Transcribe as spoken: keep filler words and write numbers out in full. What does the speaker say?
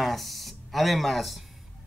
Además.